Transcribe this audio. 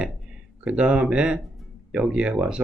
그 다음에 여기에 와서.